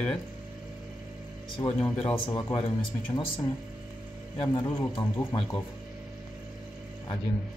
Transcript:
Привет! Сегодня убирался в аквариуме с меченосцами и обнаружил там двух мальков. Один